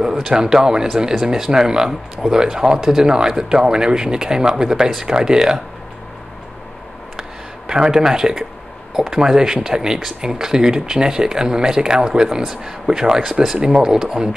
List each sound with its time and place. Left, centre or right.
0.0 s speech: centre
7.6 s speech: centre